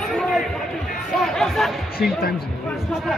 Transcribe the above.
Three times in a row.